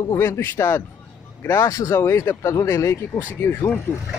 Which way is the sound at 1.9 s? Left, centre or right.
Left.